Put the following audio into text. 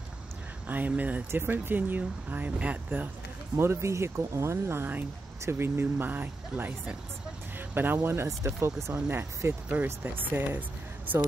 I am in a different venue. I am at the motor vehicle online to renew my license. But I want us to focus on that fifth verse that says, so